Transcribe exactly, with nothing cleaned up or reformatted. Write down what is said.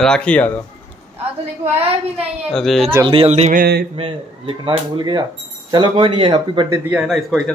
राखी यादव। आ तो लिखवाया भी नहीं है। अरे जल्दी जल्दी में इसमें लिखना ही भूल गया। चलो कोई नहीं है, हैप्पी बर्थडे दिया है ना इसको। ऐसे।